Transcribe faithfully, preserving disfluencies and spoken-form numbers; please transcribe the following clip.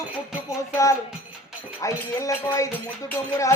పుట్టు పూసాలు, ఐదేళ్లకు ఐదు ముద్దు టుంగురాలు.